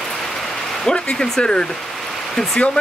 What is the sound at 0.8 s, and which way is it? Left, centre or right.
Speech, centre.